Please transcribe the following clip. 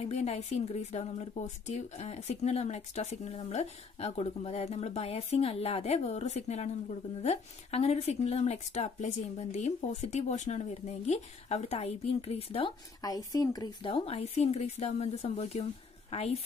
IB and IC increased ആവും. നമ്മളൊരു positive signal നമ്മൾ എക്സ്ട്രാ സിഗ്നൽ നമ്മൾ കൊടുക്കുമ്പോൾ, അതായത് നമ്മൾ ബയാസിങ് അല്ലാതെ വേറൊരു സിഗ്നലാണ് നമ്മൾ കൊടുക്കുന്നത്. അങ്ങനെ ഒരു സിഗ്നൽ നമ്മൾ എക്സ്ട്രാ അപ്ലൈ ചെയ്യുമ്പോൾ എന്ത് ചെയ്യും? പോസിറ്റീവ് പോർഷനാണ് വരുന്നതെങ്കിൽ അവിടുത്തെ IB increased ആവും, IC increased ആവും. IC increased ആകുമ്പോൾ എന്ത് സംഭവിക്കും? ഐ